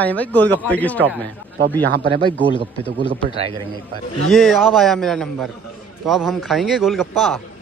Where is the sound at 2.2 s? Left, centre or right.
Centre.